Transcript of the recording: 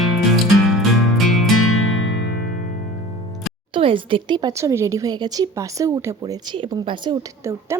তো গাইজ, দেখতেই পাচ্ছ আমি রেডি হয়ে গেছি, বাসেও উঠে পড়েছি এবং বাসে উঠতে উঠতে।